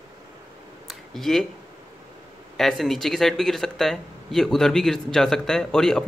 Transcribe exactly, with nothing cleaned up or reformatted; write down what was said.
ये ऐसे नीचे की साइड भी गिर सकता है, ये उधर भी गिर जा सकता है और ये अपने।